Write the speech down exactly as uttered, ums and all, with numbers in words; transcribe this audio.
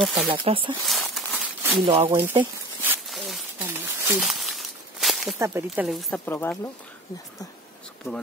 Para la casa y lo hago en té. Esta, esta perita le gusta probarlo. Ya está. Vamos a probar.